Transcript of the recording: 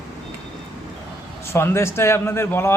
সন্দেশটাই আপনাদের বলা।